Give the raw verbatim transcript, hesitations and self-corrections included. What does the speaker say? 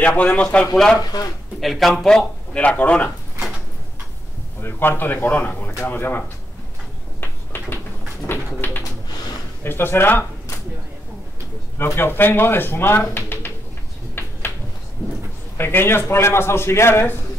Ya podemos calcular el campo de la corona, o del cuarto de corona, como le queramos llamar. Esto será lo que obtengo de sumar pequeños problemas auxiliares.